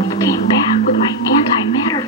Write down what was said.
Came back with my antimatter.